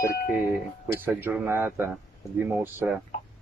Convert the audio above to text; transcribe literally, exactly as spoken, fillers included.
Perché questa giornata dimostra.